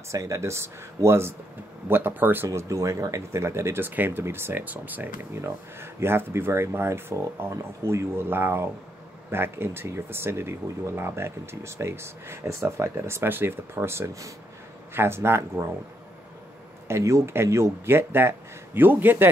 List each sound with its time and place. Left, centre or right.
0.1 s speech: right
2.5 s speech: right
5.3 s speech: right
16.8 s speech: right